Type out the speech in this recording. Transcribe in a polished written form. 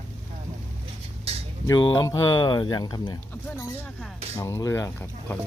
อยู่อำเภออย่างครับเนี่ย อำเภอหนองเรือค่ะ หนองเรือครับขอน